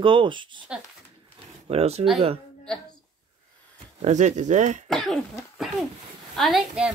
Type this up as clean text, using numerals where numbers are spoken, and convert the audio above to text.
Ghosts. What else have we got? That's it, is it? I like them.